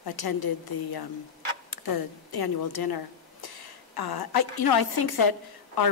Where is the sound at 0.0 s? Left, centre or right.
Left.